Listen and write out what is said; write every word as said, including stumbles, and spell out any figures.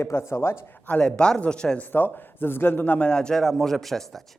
Pracować, ale bardzo często ze względu na menadżera może przestać.